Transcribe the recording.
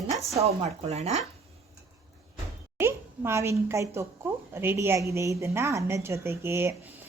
Serve ಮಾಡ್ಕೊಳ್ಳೋಣ. ಮಾವಿನಕಾಯಿ ತೊಕ್ಕು ರೆಡಿಯಾಗಿದೆ. ಇದನ್ನು ಅನ್ನದ ಜೊತೆಗೆ.